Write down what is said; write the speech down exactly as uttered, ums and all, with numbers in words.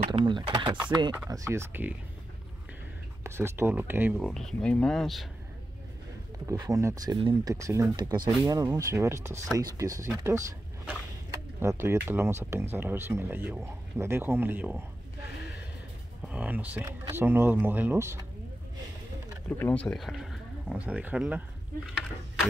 Encontramos la caja C, así es que pues es todo lo que hay, bros. No hay más. Creo que fue una excelente, excelente cacería. Nos vamos a llevar estas seis piececitas. La Toyota la vamos a pensar a ver si me la llevo. ¿La dejo o me la llevo? Ah, no sé. Son nuevos modelos. Creo que la vamos a dejar. Vamos a dejarla.